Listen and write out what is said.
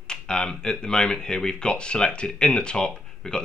At the moment here, we've got selected in the top, we've got